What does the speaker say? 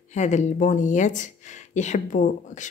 هذا البونيات يحبوا.